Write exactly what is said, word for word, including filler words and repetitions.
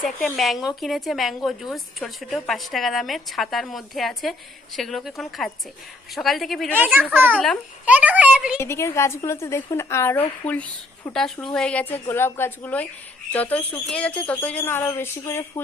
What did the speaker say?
একটা ম্যাঙ্গো কিনেছে, mango juice, ছোট ছোট পাঁচ টাকা দামের, ছাতার মধ্যে আছে, সেগুলোকে এখন খাচ্ছে। সকাল থেকে ভিডিওটা শুরু করে দিলাম। এদিকের গাছগুলোতে দেখুন আরো ফুল ফুটা শুরু হয়ে গেছে। গোলাপ গাছগুলোই যতই শুকিয়ে যাচ্ছে ততই যেন আরো বেশি করে ফুল।